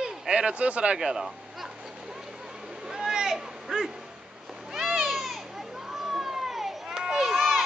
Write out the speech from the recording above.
エールツーストライクやろ。